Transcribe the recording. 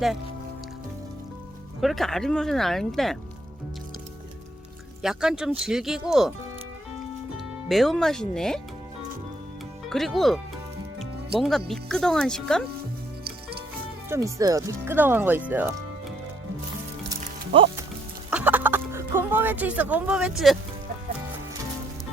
네. 그렇게 아린 맛은 아닌데 약간 좀 질기고 매운맛이 있네. 그리고 뭔가 미끄덩한 식감? 좀 있어요. 미끄덩한 거 있어요. 어? 건보배추 있어, 건보배추.